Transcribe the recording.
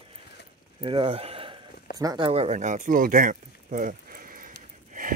It's not that wet right now. It's a little damp, but.